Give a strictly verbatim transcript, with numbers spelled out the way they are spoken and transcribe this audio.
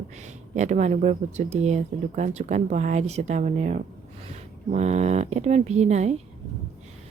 ইয়াতো মানুহবোৰে ভোট চোট দিয়ে আছে, দোকান চোকান বহাই দিছে তাৰমানে। আৰু ইয়াত ইমান ভিৰ নাই।